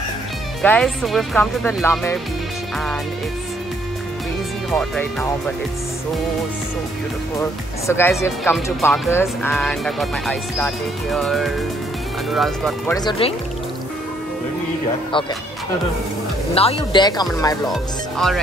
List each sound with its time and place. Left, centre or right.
0.6 s speech: centre
4.6 s speech: centre
7.3 s speech: centre
12.9 s speech: centre
16.5 s speech: centre
17.6 s speech: centre